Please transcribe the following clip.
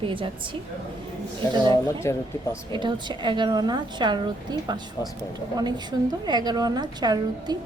পেয়ে যাচ্ছি। এটা দেখেন, 11 আনা 4 রত্তি 5 এটা হচ্ছে 11 আনা 4 রত্তি 5 5 পয়েন্ট। অনেক সুন্দর, 11 আনা 4 রত্তি।